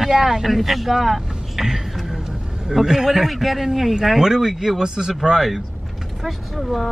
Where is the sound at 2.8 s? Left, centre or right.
Centre.